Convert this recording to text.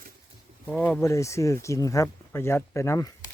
พอบ่ได้ซื้อกินครับ ประหยัดไปนำ